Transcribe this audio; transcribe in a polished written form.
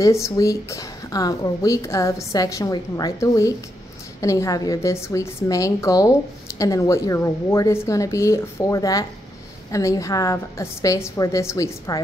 This week or week of section where you can write the week, and then you have your this week's main goal, and then what your reward is going to be for that. And then you have a space for this week's priority.